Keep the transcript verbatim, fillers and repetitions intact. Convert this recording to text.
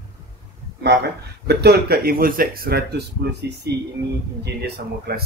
Maaf eh. Betul ke Evo Z seratus sepuluh C C ini enjin dia sama kelas?